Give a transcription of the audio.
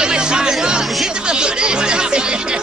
Rabugento da floresta.